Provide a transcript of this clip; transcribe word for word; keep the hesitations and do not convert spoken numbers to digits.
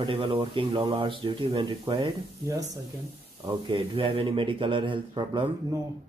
Comfortable working long hours duty when required? Yes, I can. Okay. Do you have any medical or health problem? No.